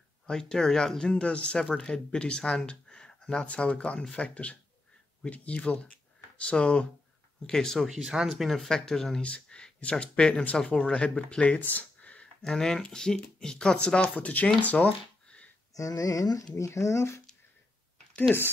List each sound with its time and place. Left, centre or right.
0.3 s speech: centre
8.0 s speech: centre
9.2 s speech: centre
12.4 s speech: centre; by 15.4 s left
15.7 s speech: left
16.5 s speech: left